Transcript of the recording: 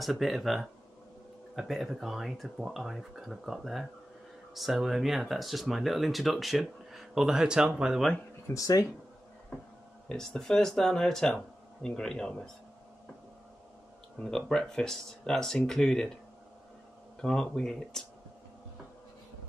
A bit of a guide of what I've kind of got there. So yeah, that's just my little introduction. Or the hotel, by the way, if you can see, it's the Furzedown Hotel in Great Yarmouth, and they've got breakfast, that's included. Can't wait.